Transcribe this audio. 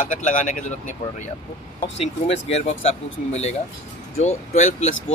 लागत लगाने की जरूरत नहीं पड़ रही है आपको। और synchromesh gear box आपको उसमें मिलेगा जो 12+4।